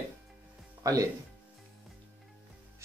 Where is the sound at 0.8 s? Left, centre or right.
Right.